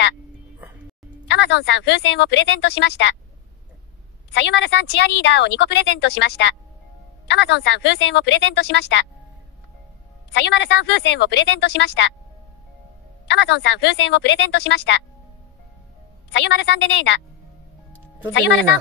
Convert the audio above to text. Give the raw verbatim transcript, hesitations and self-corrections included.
アマゾンさん風船をプレゼントしました。さゆまるさんチアリーダーをにこプレゼントしました。アマゾンさん風船をプレゼントしました。さゆまるさん風船をプレゼントしました。アマゾンさん風船をプレゼントしました。さゆまるさんでねえな。さゆまるさん。